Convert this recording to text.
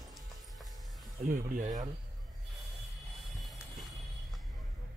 अयो, बढ़िया है यार।